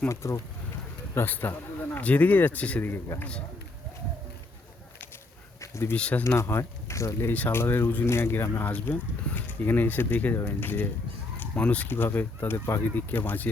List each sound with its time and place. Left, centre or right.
0.1 s speech: left
1.1 s speech: left
5.5 s a sound: left
6.0 s speech: centre
6.2 s speech: left
7.3 s speech: left
11.3 s fowl: centre
11.9 s speech: left